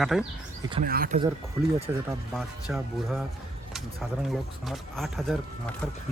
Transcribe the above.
এখানে 8000 খুলি আছে, যেটা বাচ্চা, বুড়া, সাধারণ লোক সমান 8000 মাথার খুলি।